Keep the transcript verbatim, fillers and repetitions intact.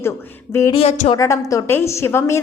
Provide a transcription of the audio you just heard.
Video చూడడంతో Shiva మీద.